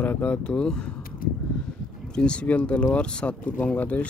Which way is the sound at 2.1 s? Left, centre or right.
Centre.